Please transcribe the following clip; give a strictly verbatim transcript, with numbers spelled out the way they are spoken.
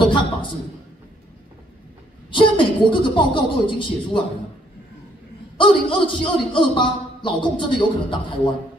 的看法是，现在美国各个报告都已经写出来了，二零二七、二零二八，老共真的有可能打台湾。